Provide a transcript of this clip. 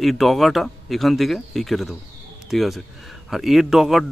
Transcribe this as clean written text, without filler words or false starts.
এই ডগাটা এখান থেকে এই কেটে দেবো, ঠিক আছে। আর এর ডগার